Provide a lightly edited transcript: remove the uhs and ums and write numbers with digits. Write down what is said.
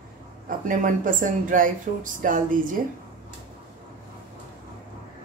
अपने मनपसंद dry fruits डाल दीजिए।